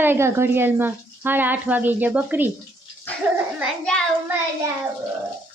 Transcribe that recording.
વાગ્યા ઘડિયાળમાં? 8:30 વાગી ગયા બકરી. મજા મજા.